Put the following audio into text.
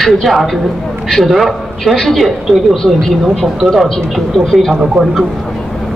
价值，使得全世界对六四问题能否得到解决都非常的关注。